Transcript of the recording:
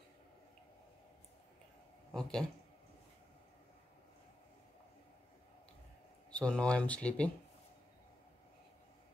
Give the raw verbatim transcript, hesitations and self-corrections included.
Okay, so now I am sleeping.